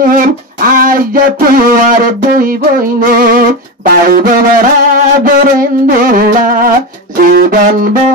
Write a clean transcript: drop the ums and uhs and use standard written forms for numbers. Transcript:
Aijja tuáñr dui boine bái boinor ador endilla, zibon